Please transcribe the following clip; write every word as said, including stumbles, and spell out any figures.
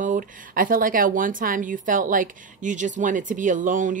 I felt like at one time you felt like you just wanted to be alone.